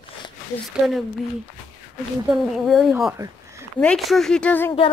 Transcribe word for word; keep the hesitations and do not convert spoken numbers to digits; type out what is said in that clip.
It's gonna be, this is gonna be really hard. Make sure he doesn't get